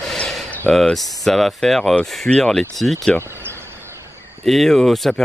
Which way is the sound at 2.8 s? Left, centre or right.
Centre.